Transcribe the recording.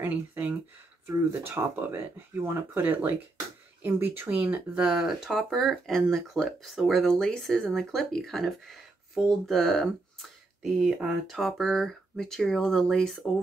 Anything through the top of it. You want to put it like in between the topper and the clip. So where the lace is and the clip, you kind of fold the topper material, the lace.